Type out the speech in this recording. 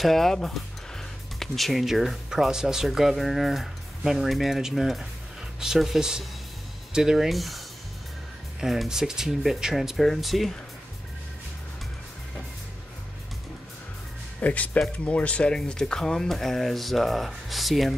Tab. You can change your processor governor, memory management, surface dithering, and 16-bit transparency. Expect more settings to come as CM.